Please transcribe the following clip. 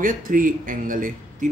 गया 3 एंगल है।